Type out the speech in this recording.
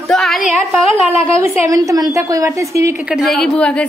तो आज यार पागल लाला का भी 7th month है, कोई बात नहीं, इसकी भी कट जाएगी बुआ के।